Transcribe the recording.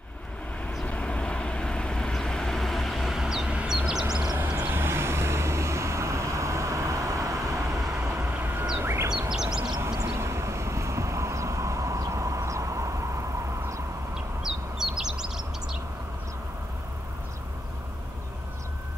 (no speech)